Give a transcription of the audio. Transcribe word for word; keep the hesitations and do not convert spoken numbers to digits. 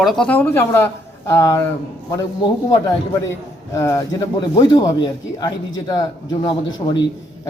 বড় কথা হলো যে আমরা মানে মহকুমাটা একেবারে যেটা বলে বৈধভাবে আর কি, আইনি যেটা জন্য আমাদের সবারই।